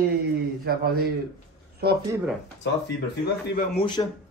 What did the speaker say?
Você vai fazer só fibra? Só fibra, fibra, fibra, murcha.